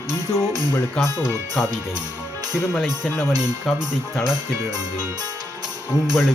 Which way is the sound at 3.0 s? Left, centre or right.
Left.